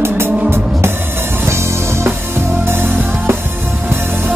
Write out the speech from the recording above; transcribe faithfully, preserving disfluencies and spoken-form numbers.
(no speech)